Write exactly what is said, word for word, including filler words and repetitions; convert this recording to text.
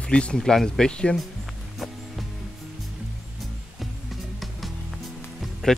Fließt ein kleines Bächchen.